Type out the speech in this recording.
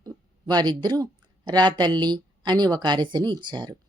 వారిద్దరూ రా తల్లి అని ఒక అరిసెను ఇచ్చారు.